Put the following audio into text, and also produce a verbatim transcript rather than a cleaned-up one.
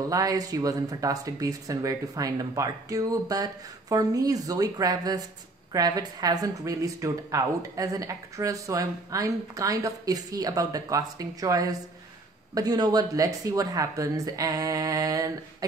Lies, she was in Fantastic Beasts and Where to Find Them Part two, but for me, Zoe Kravitz, Kravitz hasn't really stood out as an actress, so I'm, I'm kind of iffy about the casting choice. But you know what, let's see what happens. And I